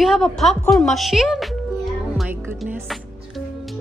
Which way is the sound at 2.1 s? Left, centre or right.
Centre.